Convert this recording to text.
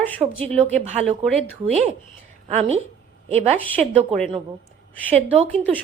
সবজিগুলোকে ভালো করে ধুয়ে আমি এবার সেদ্ধ করে নেব। সেদ্ধও কিন্তু।